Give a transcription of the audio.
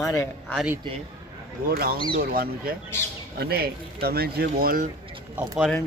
તમારે આ રીતે ગોળ રાઉન્ડ દોરવાનું છે અને તમે જે બોલ અપર હેન્ડ.